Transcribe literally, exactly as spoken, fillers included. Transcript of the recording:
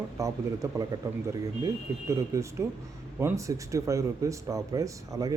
Top ధర అయితే పలకటం జరిగింది. Fifty rupees to one sixty five rupees top price. అలాగే.